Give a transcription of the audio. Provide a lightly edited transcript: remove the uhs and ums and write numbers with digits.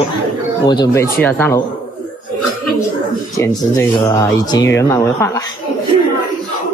我准备去下3楼，简直这个已经人满为患了。